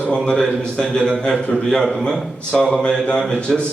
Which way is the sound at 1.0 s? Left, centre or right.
Left.